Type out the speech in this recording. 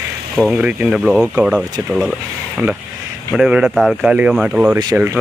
കോൺക്രീറ്റിന്റെ block അവിടെ വെച്ചിട്ടുള്ളത്. കണ്ടോ, ഇവിടെ ഇവരുടെ താൽക്കാലികമായിട്ടുള്ള ഒരു ഷെൽട്ടർ.